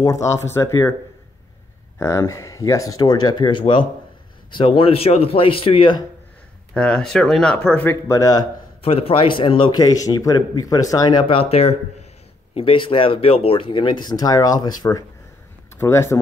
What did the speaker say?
Fourth office up here. You got some storage up here as well. So I wanted to show the place to you. Certainly not perfect, but for the price and location, you put a sign up out there. You basically have a billboard. You can rent this entire office for less than